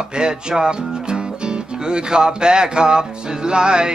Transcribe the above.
Head chop. Good cop, bad cop, this is life.